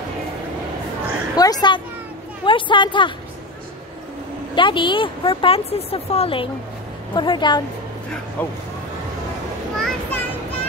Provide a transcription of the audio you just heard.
Where's Santa? Where's Santa? Daddy, her pants is falling. Put her down. Oh.